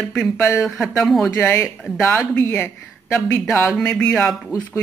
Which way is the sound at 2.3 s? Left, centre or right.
Left.